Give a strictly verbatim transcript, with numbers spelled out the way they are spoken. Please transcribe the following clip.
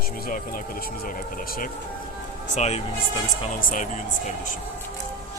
Kardeşimiz ve Hakan arkadaşımız var arkadaşlar. Sahibimiz tabii, kanalın sahibi Yunus kardeşim.